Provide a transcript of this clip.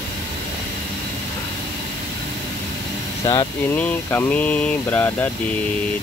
Saat ini kami berada di